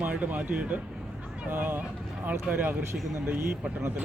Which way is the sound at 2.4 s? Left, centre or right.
Centre.